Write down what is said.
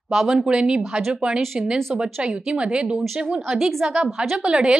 बावनकुळेंनी भाजप आणि शिंदेसोबतच्या युतीमध्ये 200हून अधिक जागा भाजप लढेल.